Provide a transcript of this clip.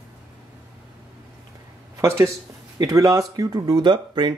First is it will ask you to do the print.